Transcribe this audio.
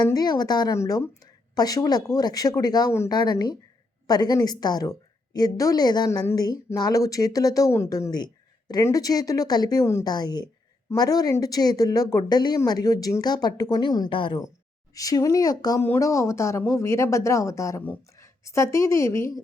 నంది అవతారంలో పశువులకు రక్షకుడిగా ఉంటాడని పరిగణిస్తారు. ఎద్దు లేదా నంది నాలుగు చేతులతో ఉంటుంది. రెండు చేతులు కలిపి ఉంటాయి. మరో రెండు చేతుల్లో గొడ్డలి మరియు జింక పట్టుకొని ఉంటారు. శివుని యొక్క మూడవ అవతారము వీరభద్ర అవతారము. సతీదేవి.